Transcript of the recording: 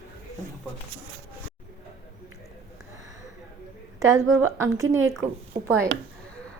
त्याचबरोबर आणखीन एक उपाय.